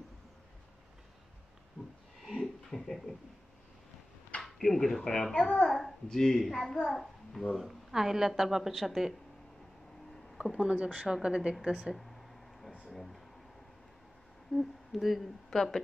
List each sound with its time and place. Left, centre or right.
2.2 s a sound: centre
4.4 s speech: centre
5.4 s a child's voice: left
5.7 s a child's voice: centre
10.3 s speech: centre
10.7 s speech: right
11.2 s a woman's voice: centre
11.9 s a sound: centre
14.5 s a woman's voice: centre